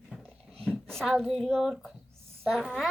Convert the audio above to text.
Saldırıyorsa.